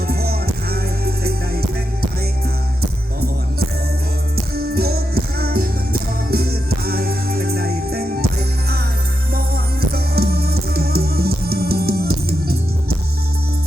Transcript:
พ่อนายแต่งใดแต่งไปอายบ่อ่อนสอนโอ้ข้างมันบ่คือตายแต่งใดแต่งไปอายบ่อ่อนสอน